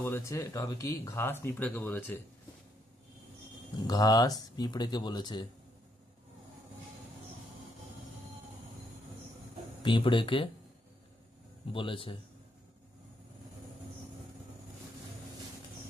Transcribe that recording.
বলেছে? এটা হবে কি ঘাস পিঁপড়েকে বলেছে, ঘাস পিঁপড়েকে বলেছে, পিঁপড়েকে বলেছে।